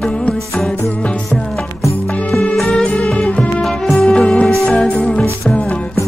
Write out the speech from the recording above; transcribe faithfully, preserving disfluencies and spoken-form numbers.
Dosa-dosaku, dosa-dosaku.